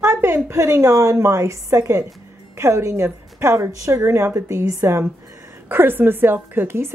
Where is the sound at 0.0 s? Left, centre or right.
Right.